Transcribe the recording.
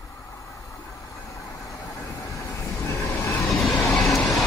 (no speech)